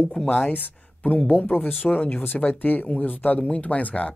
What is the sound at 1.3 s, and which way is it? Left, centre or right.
Speech, left.